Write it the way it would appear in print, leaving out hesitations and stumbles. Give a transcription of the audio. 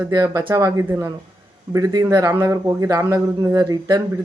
ಸದ್ಯ ಬಚಾವಾಗಿದ್ದೆ ನಾನು. ಬಿಡದಿಯಿಂದ ರಾಮನಗರಕ್ಕೆ ಹೋಗಿ, ರಾಮನಗರದಿಂದ ರಿಟರ್ನ್.